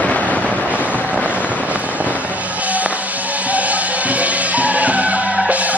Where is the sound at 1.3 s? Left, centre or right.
Right.